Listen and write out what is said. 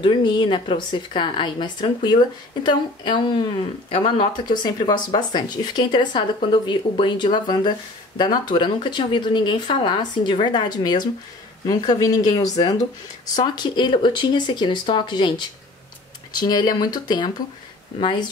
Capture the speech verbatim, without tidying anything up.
Dormir, né, pra você ficar aí mais tranquila. Então, é, um, é uma nota que eu sempre gosto bastante. E fiquei interessada quando eu vi o banho de lavanda da Natura. Nunca tinha ouvido ninguém falar, assim, de verdade mesmo. Nunca vi ninguém usando. Só que ele, eu tinha esse aqui no estoque, gente. Tinha ele há muito tempo, mais